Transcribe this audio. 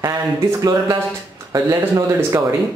And this chloroplast, let us know the discovery.